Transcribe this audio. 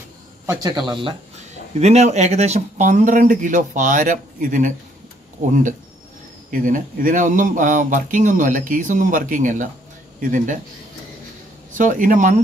പച്ച കളറിലെ. ഇതിന് ഏകദേശം 12 കിലോ ഭാരം ഇതിന് ഉണ്ട്. ഇതിനൊന്നും വർക്കിംഗ് ഒന്നുമല്ല, കീസൊന്നും വർക്കിംഗ് അല്ല ഇതിന്റെ. സോ ഇതിന്റെ മണ്ട.